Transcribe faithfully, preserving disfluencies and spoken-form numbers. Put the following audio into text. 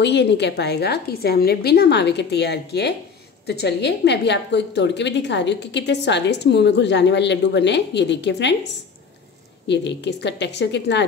कोई ये नहीं कह पाएगा कि इसे हमने बिना मावे के तैयार किए। तो चलिए मैं भी आपको एक तोड़ के भी दिखा रही हूँ कि कितने स्वादिष्ट मुंह में घुल जाने वाले लड्डू बने। ये देखिए फ्रेंड्स, ये देखिए इसका टेक्सचर कितना।